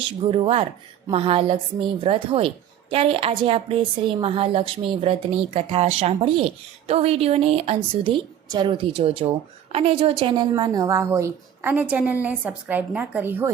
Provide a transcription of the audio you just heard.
ગુરુવાર મહાલક્ષ્મી વ્રત હોય ત્યારે આજે આપણે શ્રી મહાલક્ષ્મી વ્રતની કથા સાંભળીએ, તો વિડીયોને અંત સુધી જરૂરથી જોજો અને જો ચેનલમાં નવા હોય અને ચેનલને સબસ્ક્રાઈબ ના કરી હોય.